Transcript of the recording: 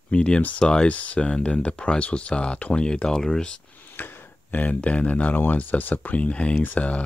Medium size, and then the price was $28. And then another one is the Supreme Hanes.